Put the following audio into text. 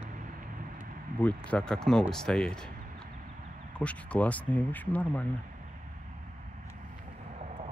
Будет так, как новый стоять. Кошки классные, в общем, нормально.